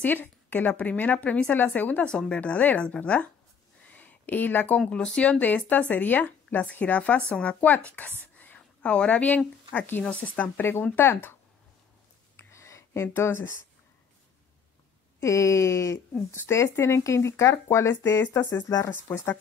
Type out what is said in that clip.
Decir que la primera premisa y la segunda son verdaderas, ¿verdad? Y la conclusión de esta sería: las jirafas son acuáticas. Ahora bien, aquí nos están preguntando. Entonces, ustedes tienen que indicar cuáles de estas es la respuesta.